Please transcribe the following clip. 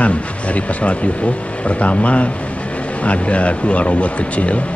Dari pesawat UFO, pertama ada dua robot kecil.